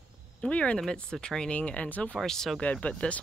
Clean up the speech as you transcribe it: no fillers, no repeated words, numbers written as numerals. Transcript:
We are in the midst of training and so far so good, but this